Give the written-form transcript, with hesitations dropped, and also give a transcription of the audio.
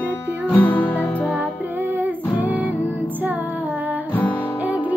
Più la tua presenza e.